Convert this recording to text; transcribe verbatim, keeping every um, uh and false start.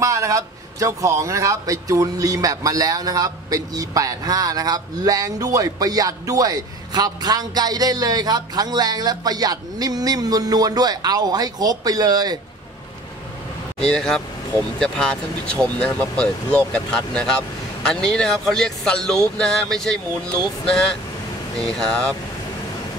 มากๆนะครับ เจ้าของนะครับไปจูน remap มาแล้วนะครับ เป็น อี แปดห้า นะครับ แรงด้วยประหยัดด้วย ขับทางไกลได้เลยครับ ทั้งแรงและประหยัดนิ่มๆ นวลๆด้วยเอาให้ครบไปเลย นี่นะครับ ผมจะพาท่านผู้ชมนะฮะมาเปิดโลกทัศน์นะครับ อันนี้นะครับเขาเรียกซันรูฟนะฮะไม่ใช่ moonroof นะฮะ นี่ครับ